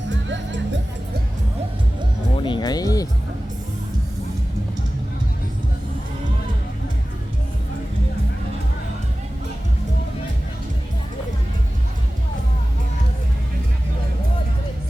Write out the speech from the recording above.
โอ้นี่ไง